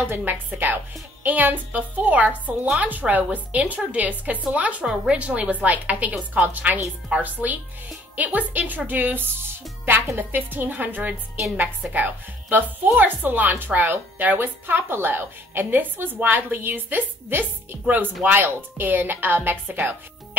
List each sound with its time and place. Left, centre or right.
0.1 s a woman's voice: right